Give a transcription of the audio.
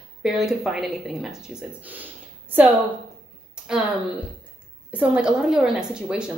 Barely could find anything in Massachusetts. So I'm like, a lot of you are in that situation.